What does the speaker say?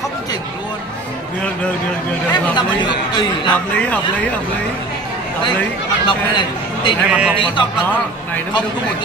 Không chỉnh luôn. Được, được, được, được, được. Hợp lý, hợp lý, hợp lý, hợp lý. Hợp lý. Mặt mộc đây này, tin Đây, mặt mộc, mặt mộc đó. Này nó không có một.